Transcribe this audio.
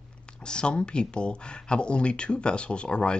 Some people have only two vessels arising.